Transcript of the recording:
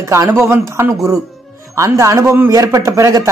அனுபவம் தான் குரு. அந்த அனுபவம் ஏற்பட்ட பிறகு.